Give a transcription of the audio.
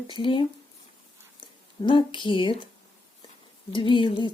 Петлі, накид, дві.